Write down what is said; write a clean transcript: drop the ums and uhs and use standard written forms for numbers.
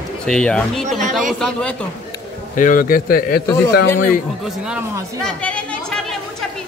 Sí, ya. Bonito, me está gustando esto. Yo creo que este sí está muy... Cocináramos así. Traté de no echarle mucha